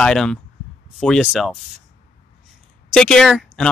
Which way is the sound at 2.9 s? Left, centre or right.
Centre.